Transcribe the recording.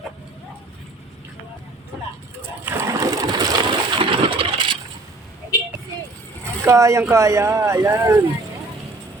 Kayang-kaya, ayan.